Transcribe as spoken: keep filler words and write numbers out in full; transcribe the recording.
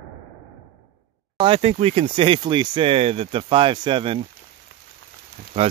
I think we can safely say that the five seven,